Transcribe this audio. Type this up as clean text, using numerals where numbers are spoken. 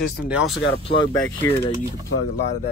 System. They also got a plug back here that you can plug a lot of that.